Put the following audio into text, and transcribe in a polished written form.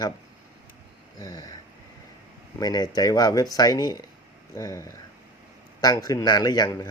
ครับ ไม่แน่ใจว่าเว็บไซต์นี้ ตั้งขึ้นนานหรือยังนะ